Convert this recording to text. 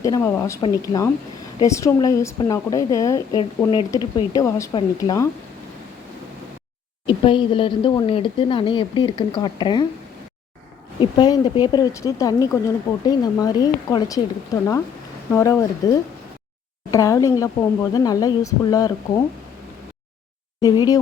நம்ம வாஷ் பண்ணிக்கலாம். ரெஸ்ட் ரூமில் யூஸ் பண்ணால் கூட இதை ஒன்று எடுத்துகிட்டு போயிட்டு வாஷ் பண்ணிக்கலாம். இப்போ இதிலிருந்து ஒன்று எடுத்து நான் எப்படி இருக்குன்னு காட்டுறேன். இப்போ இந்த பேப்பரை வச்சுட்டு தண்ணி கொஞ்சோண்டு போட்டு இந்த மாதிரி குழச்சி எடுத்தோன்னா நுர வருது. ட்ராவலிங்கில் போகும்போது நல்லா யூஸ்ஃபுல்லாக இருக்கும். இந்த வீடியோ.